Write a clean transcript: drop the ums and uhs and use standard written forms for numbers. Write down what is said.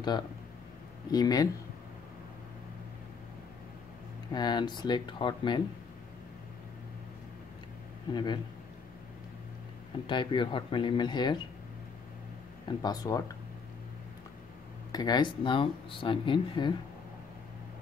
The email and select Hotmail, enable, and type your Hotmail email here and password. Okay guys, now sign in here.